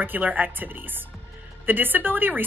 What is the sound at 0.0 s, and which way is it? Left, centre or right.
A woman's voice, right.